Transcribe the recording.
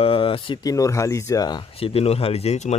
Siti Nurhaliza. Siti Nurhaliza ini cuma